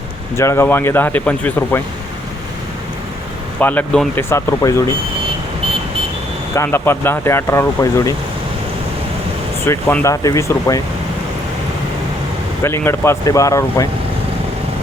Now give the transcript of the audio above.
जळगाव वांगे 10 ते 25 रुपये. पालक 2 ते 7 रुपये जोडी. कांदा पात 10 ते 18 रुपये जोडी. स्वीटकॉर्न 10 ते 20 रुपये. कलिंगड 5 ते 12 रुपये.